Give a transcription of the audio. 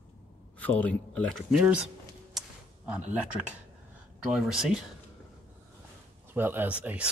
Folding electric mirrors and electric driver's seat, as well as a